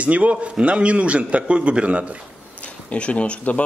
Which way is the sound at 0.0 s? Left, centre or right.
Right.